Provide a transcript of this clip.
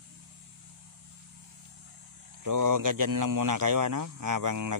So hanggang dyan lang muna kayo ano, habang